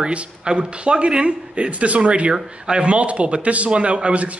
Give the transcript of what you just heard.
I would plug it in. It's this one right here. I have multiple, but this is the one that I was